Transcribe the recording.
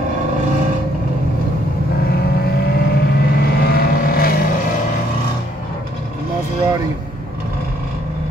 Maserati.